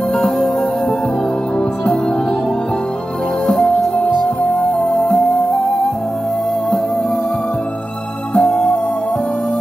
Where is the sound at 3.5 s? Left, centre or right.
Left.